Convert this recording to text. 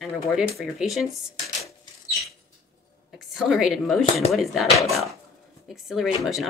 And rewarded for your patience. Accelerated motion. What is that all about? Accelerated motion.